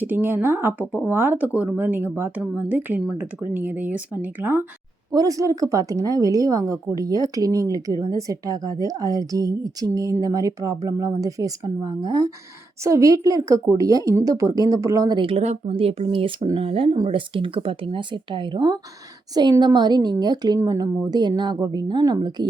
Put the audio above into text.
வச்சிட்டிங்கன்னா அப்பப்போ வாரத்துக்கு ஒரு முறை நீங்கள் பாத்ரூம் வந்து க்ளீன் பண்ணுறதுக்கு கூட நீங்கள் இதை யூஸ் பண்ணிக்கலாம். ஒரு சிலருக்கு பார்த்தீங்கன்னா வெளியே வாங்கக்கூடிய க்ளீனிங் லிக்விட் வந்து செட் ஆகாது. அலர்ஜி, இச்சிங்கு இந்த மாதிரி ப்ராப்ளம்லாம் வந்து ஃபேஸ் பண்ணுவாங்க. ஸோ வீட்டில் இருக்கக்கூடிய இந்த பொருளை வந்து ரெகுலராக வந்து எப்பொழுதுமே யூஸ் பண்ணனால நம்மளோட ஸ்கின்க்கு பார்த்திங்கன்னா செட் ஆயிரும். ஸோ இந்த மாதிரி நீங்கள் க்ளீன் பண்ணும்போது என்ன ஆகும் அப்படின்னா நம்மளுக்கு.